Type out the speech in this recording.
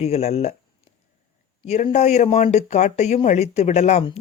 அல்ல. 2000 ஆண்டு காட்டையும் அழித்து விடலாம்.